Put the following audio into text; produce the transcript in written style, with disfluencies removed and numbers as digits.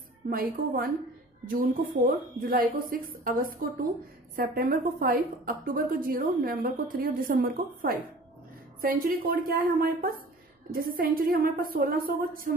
मई को 1, जून को 4, जुलाई को 6, अगस्त को 2, सितंबर को 5, अक्टूबर को 0, नवंबर को 3 और दिसंबर को 5। सेंचुरी कोड क्या है हमारे पास? जैसे सेंचुरी हमारे पास 1600 को।